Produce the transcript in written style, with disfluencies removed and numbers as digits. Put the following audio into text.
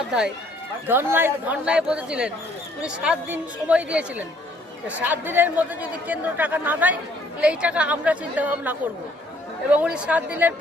ধর্নায় বসেছিলেন, উনি 7 দিন সময় দিয়েছিলেন। তো 7 দিনের মধ্যে যদি কেন্দ্র টাকা না দেয়, তাহলে এই টাকা আমরা চিন্তা ভাবনা করব। এবং উনি 7 দিনের।